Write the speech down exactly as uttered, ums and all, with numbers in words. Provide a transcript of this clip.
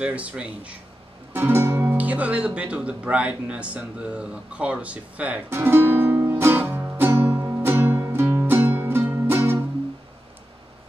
Very strange. Kill a little bit of the brightness and the chorus effect.